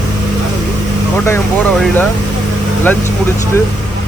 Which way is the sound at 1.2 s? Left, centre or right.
Centre.